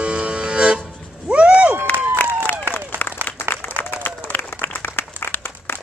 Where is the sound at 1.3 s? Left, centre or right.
Right.